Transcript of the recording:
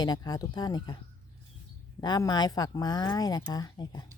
นะคะ ทุกท่านนี่ค่ะ ด้ามไม้ฝักไม้นะคะนี่ค่ะ